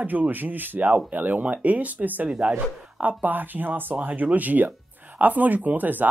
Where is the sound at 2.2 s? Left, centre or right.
Right.